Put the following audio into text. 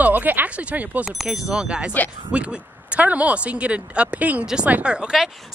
Okay, actually turn your post notifications on, guys. Like, we turn them on so you can get a ping just like her, okay?